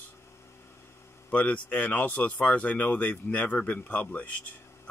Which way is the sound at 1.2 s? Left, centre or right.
Left.